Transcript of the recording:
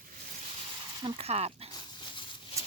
มันขาด